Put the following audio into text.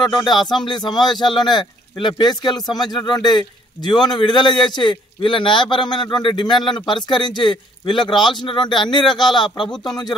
Assembly సమావేశాల్లోనే వీళ్ళ pay స్కేల్కు సంబంధించినటువంటి జీవోను విడుదల చేసి వీళ్ళ న్యాయపరమైనటువంటి డిమాండ్లను పరిష్కరించి వీళ్ళకు రావాల్సినటువంటి అన్ని రకాల ప్రభుత్వం నుంచి.